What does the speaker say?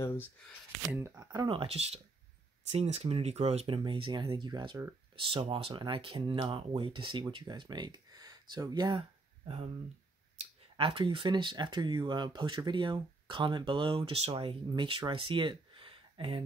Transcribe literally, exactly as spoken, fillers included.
And I don't know, I just, seeing this community grow has been amazing. I think you guys are so awesome, and I cannot wait to see what you guys make. So yeah, um, after you finish, after you uh, post your video, comment below just so I make sure I see it. And